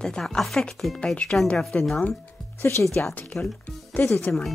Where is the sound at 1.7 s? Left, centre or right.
Left.